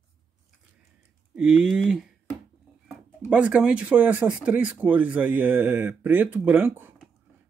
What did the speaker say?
E basicamente foi essas três cores aí, preto, branco.